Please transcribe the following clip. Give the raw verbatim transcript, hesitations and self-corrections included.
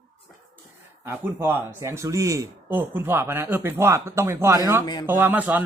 อ่าคุณพ่อแสงสุรีโอ้คุณพ่อพะนะเออเป็นพ่อต้องเป็นพ่อเลยเนาะ แม่น เพราะว่ามาสอน